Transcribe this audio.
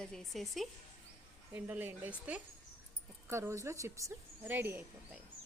చేసేసి ఎండలో ఎండేస్తే ఒక్క రోజులో చిప్స్ రెడీ అయిపోతాయి.